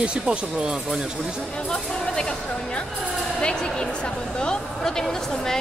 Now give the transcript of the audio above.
Εσύ πόσο χρόνια ασχολείσαι; Εγώ ασχολούμαι 10 χρόνια. Δεν ξεκίνησα από εδώ. Πρώτα ήμουνα στο